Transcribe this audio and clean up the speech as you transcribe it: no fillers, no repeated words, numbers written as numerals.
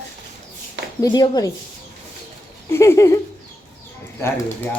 Video করি।